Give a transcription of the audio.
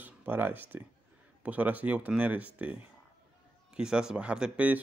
Para pues ahora sí obtener quizás bajar de peso.